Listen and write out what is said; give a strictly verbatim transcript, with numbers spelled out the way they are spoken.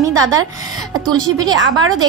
আমি দাদার তুলসী পিঁড়ি আবারও।